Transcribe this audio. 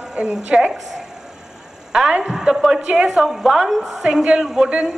In checks, and the purchase of one single wooden